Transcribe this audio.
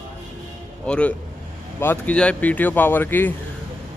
और बात की जाए PTO power की,